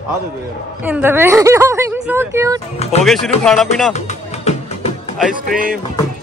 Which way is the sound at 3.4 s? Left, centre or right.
Centre.